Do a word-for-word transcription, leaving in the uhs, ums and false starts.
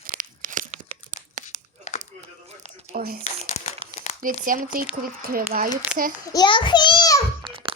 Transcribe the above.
Ось. Дивіться, я Матвійку відкриваю це. Яхи!